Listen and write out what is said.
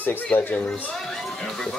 6 Legends.